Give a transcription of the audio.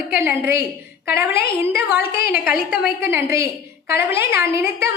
மிக்க நன்றி. கடவுளே, இந்த வாழ்க்கை எனக்கு அளித்தமைக்கு நன்றி. கடவுளே, நான் நினைத்த